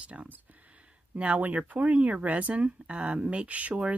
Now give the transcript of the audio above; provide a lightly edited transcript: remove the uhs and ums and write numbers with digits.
Stones. Now, when you're pouring your resin, make sure